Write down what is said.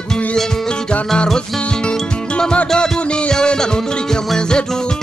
Kuye Esita na Rosi. Mama dunia wenda notulike mwenzetu.